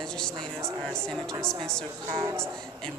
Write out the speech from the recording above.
Legislators are Senator Spencer Cox and